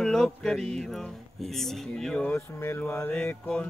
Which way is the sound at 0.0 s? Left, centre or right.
Centre.